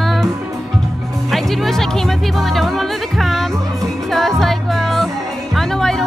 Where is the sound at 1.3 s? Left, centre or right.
Centre.